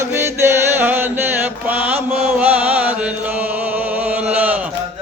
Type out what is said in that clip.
વિદેહને પામવાર લોલ.